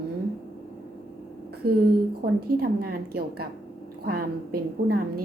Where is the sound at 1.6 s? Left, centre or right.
Right.